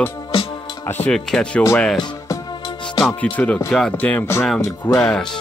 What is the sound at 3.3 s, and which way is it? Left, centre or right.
Speech, centre.